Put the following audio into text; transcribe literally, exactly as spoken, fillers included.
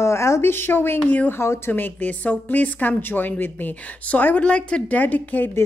Uh, I'll be showing you how to make this, so please come join with me. So I would like to dedicate this.